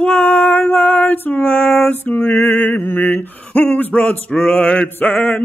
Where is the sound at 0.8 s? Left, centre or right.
Left.